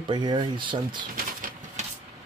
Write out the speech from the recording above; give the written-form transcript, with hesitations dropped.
Here. He sent.